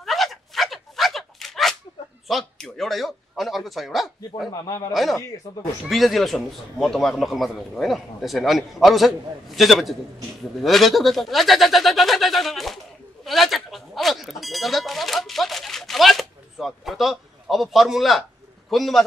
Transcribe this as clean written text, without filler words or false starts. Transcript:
सक्यो एउटा यो, अनि अर्को छ एउटा होइन। विजयजीलाई सोध्नुहोस्, म त उहाँको नकल मात्र गरेको होइन, त्यसरी। अनि अर्को छ सक्यो त। अब फर्मुला खोज्नु भएको।